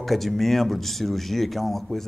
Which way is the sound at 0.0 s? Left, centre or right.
Centre.